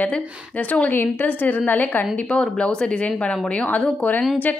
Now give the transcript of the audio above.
Just உங்களுக்கு interest இருந்தாலே கண்டிப்பாக ஒரு ப்ளவுஸை டிசைன் பண்ண முடியும். அதுவும் குறைஞ்ச